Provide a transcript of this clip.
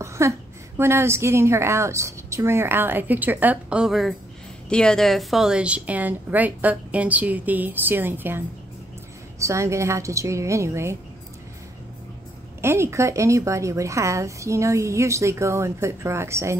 When I was getting her out, to bring her out, I picked her up over the other foliage and right up into the ceiling fan. So I'm going to have to treat her anyway. Any cut anybody would have, you know, you usually go and put peroxide.